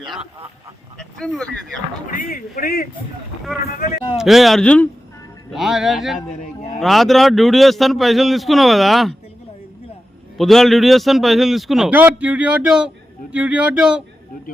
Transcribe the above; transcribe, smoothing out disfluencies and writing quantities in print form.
ఏ అర్జున్, రాత్రి డ్యూటీ చేస్తాను పైసలు తీసుకున్నావు కదా, పొద్దుగాల డ్యూటీ చేస్తాను పైసలు తీసుకున్నావు. Duty auto, duty auto.